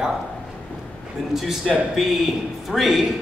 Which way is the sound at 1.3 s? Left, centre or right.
Centre.